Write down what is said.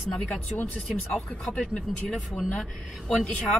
Navigationssystem ist auch gekoppelt mit dem Telefon, ne? Und ich habe